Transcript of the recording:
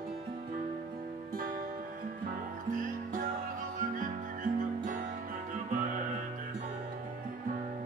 Урдын жаргал гэдэг нь үнэт байдаг.